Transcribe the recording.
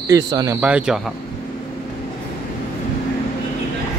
13289号。